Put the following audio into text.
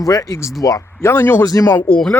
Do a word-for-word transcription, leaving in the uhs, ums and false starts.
W X два. Я на нього знімав огляд.